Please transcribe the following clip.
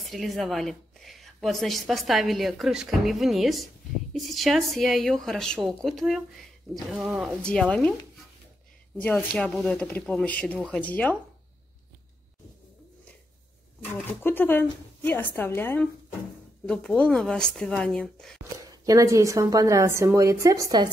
Стерилизовали. Вот, значит, поставили крышками вниз. И сейчас я ее хорошо укутаю одеялами. Делать я буду это при помощи двух одеял. Вот, укутываем и оставляем до полного остывания. Я надеюсь, вам понравился мой рецепт. Ставьте